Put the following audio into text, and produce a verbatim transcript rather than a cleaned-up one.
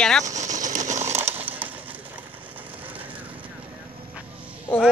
นะครับ โอ้โห